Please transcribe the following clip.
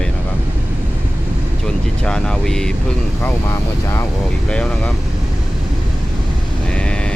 นะครับ ชนชิชานาวีเพิ่งเข้ามาเมื่อเช้าออกอีกแล้วนะครับ แหม